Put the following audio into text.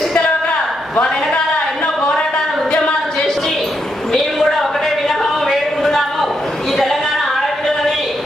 తెలవక వాళ్ళ వెనకాల ఎన్నో పోరాటాలు ఉద్యమాలు చేసి మేము కూడా ఒకటే విన్నపము వేడుకుంటున్నాము. ఈ తెలంగాణ ఆడబిడ్డలని.